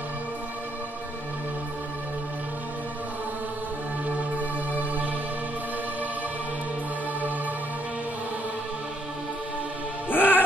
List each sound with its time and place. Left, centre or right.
4.4 s music: right
10.0 s music: left